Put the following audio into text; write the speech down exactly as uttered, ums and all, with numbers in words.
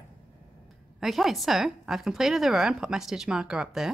Okay, so I've completed the row and put my stitch marker up there.